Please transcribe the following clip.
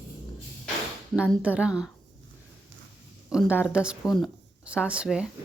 ನಂತರ ಒಂದು ಅರ್ಧ ಸ್ಪೂನ್ ಸಾಸಿವೆ.